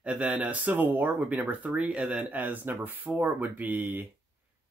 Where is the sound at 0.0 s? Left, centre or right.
Centre.